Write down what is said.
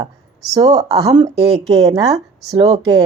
So అహం ఏకేన శ్లోకేన.